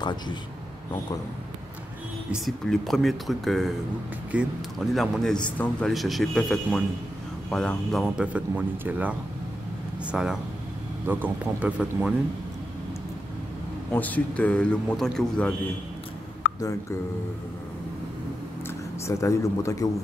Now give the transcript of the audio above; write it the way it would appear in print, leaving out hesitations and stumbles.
Traduit. Donc ici, le premier truc, vous cliquez, on dit la monnaie existante, vous allez chercher Perfect Money. Voilà, nous avons Perfect Money qui est là, ça là. Donc on prend Perfect Money. Ensuite, le montant que vous avez. Donc, c'est-à-dire le montant que vous